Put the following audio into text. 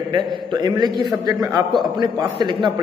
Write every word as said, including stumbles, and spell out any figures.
है, तो इमली की सब्जेक्ट में आपको अपने पास से लिखना पड़ेगा।